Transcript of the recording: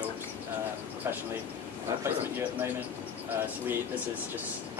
Professionally, placement year at the moment. So this is just